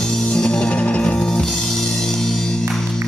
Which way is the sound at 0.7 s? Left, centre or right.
Left.